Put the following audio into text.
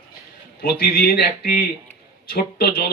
প্রতিদিন একটি ছোট্ট।